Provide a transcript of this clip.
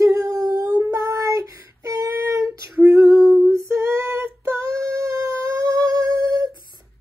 To my intrusive thoughts.